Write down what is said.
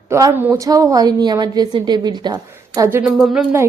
তো আর মোছাও হয়নি আমার ড্রেসিং টেবিলটা, তার জন্য ভাবলাম না।